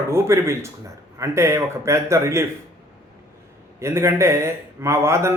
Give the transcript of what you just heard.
ఊపిరి పీల్చుకున్నారు. అంటే ఒక పెద్ద రిలీఫ్. ఎందుకంటే మా వాదన.